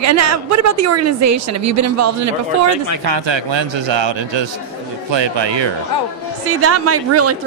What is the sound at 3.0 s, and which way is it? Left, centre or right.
A man's voice, right.